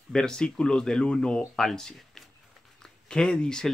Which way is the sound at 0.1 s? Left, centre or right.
Centre.